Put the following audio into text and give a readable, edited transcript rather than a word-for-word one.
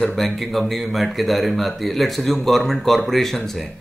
Sir banking company भी mat के दायरे में आती है। Let's assume government corporations हैं।